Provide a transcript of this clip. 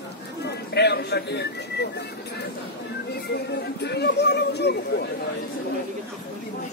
Pérola Negra.